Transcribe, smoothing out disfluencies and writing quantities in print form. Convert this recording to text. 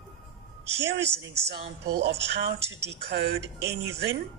Here is an example of how to decode NUVIN